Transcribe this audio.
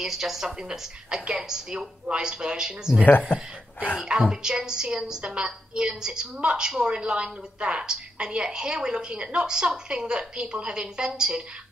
Is just something that's against the authorized version, isn't it? Yeah. The Albigensians, the Manichaeans, it's much more in line with that. And yet here we're looking at not something that people have invented.